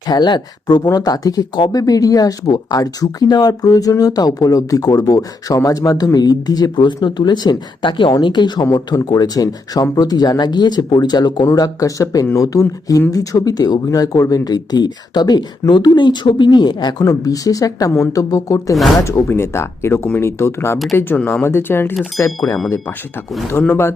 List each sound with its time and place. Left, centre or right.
0.1 s speech: left
0.9 s speech: left
9.0 s speech: left
11.5 s speech: left
17.0 s speech: left
19.0 s speech: left
23.6 s speech: left